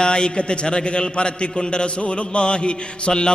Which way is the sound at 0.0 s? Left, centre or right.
Left.